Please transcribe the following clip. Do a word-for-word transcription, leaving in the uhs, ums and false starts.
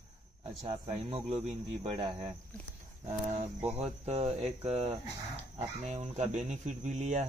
अच्छा, आपका हीमोग्लोबिन भी बढ़ा है। बहुत एक आपने उनका बेनिफिट भी लिया।